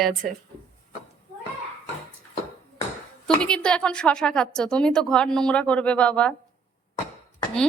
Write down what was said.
আছে। তুমি কিন্তু এখন শশা খাচ্ছ, তুমি তো ঘর নোংরা করবে বাবা। হুম।